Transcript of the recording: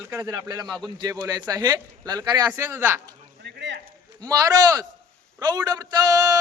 ललकार जर आपल्याला मागून जे बोलायचं आहे, ललकारे असे दादा. महाराज प्रौढ.